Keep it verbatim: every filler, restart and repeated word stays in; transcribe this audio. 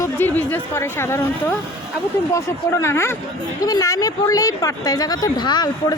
সবজির বিজনেস করে সাধারণত। আপু, তুমি বসো, পড়ো না। হ্যাঁ, তুমি নামে পড়লেই পারতা, এই জায়গা তো ঢাল পড়ে।